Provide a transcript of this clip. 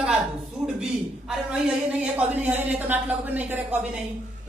लगा दो, should be. अरे नहीं है, ये नहीं है, कभी नहीं है, नहीं तो नाट लगबे नहीं करे कभी नहीं।